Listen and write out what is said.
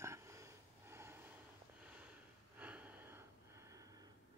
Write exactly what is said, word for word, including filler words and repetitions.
(no speech)